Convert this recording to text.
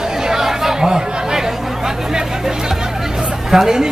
Oh. Kali ini.